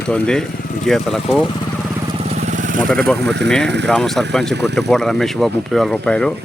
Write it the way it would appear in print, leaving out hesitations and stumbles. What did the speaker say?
విజేతలకు మొదటి బహుమతిని గ్రామ సర్పంచ్ గొట్టిపోడ రమేష్ బాబు 30,000 రూపాయలు.